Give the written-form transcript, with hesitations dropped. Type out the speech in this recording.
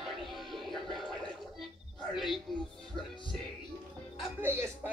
Parlez-vous français? Hable.